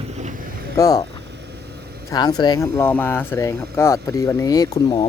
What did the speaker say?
ก็ ช้างแสดงครับรอมาแสดงครับ ก็พอดีวันนี้คุณหมอ